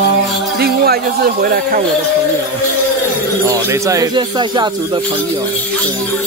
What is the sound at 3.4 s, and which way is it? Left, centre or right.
Speech, centre.